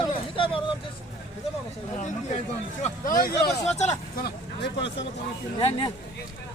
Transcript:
चला.